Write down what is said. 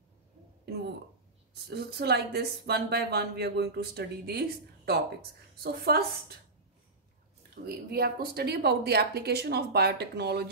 So like this, one by one we are going to study these topics. So first we have to study about the application of biotechnology.